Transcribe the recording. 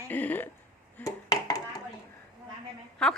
ล้างบ่นี่ล้างได้ไหม เฮา